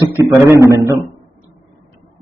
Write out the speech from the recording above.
சக்தி பெற வேண்டும் என்றும்.